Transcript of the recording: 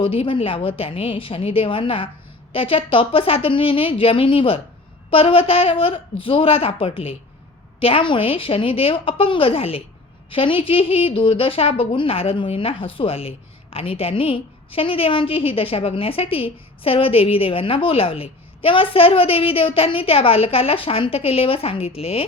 क्रोधी बनला व त्याने शनिदेवांना त्याच्या तपसाधनेने जमिनीवर, पर्वतावर जोरात आपटले. त्यामुळे शनिदेव अपंग झाले. शनीची ही दुर्दशा बघून नारद मुनींना हसू आले आणि त्यांनी शनिदेवांची ही दशा बघण्यासाठी सर्व देवी देवांना बोलावले. तेव्हा सर्व देवी देवतांनी त्या बालकाला शांत केले व सांगितले.